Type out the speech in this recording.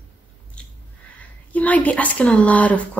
You might be asking a lot of